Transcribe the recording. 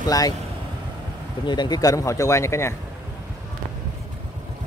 Like cũng như đăng ký kênh ủng hộ cho Quang nha cả nhà.